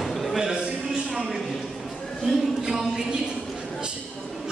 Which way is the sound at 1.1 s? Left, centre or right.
Centre.